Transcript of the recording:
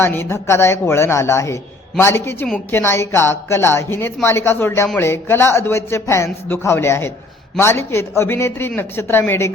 आणि धक्कादायक वळण आलं आहे. मालिकेची मुख्य नायिका कला हिनेच मालिका सोडल्यामुळे कला अद्वैतचे फॅन्स दुखावले आहेत. मालिकेत अभिनेत्री नक्षत्रा मेढेकर.